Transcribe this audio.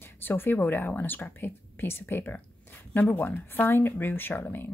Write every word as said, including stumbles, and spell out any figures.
Sophie wrote out on a scrap piece of paper. Number one, find Rue Charlemagne.